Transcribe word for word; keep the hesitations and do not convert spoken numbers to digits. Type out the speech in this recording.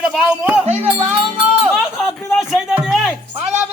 பாவமோ செய்த பாவமோ மாதா பிதா செய்ததே. மாதா.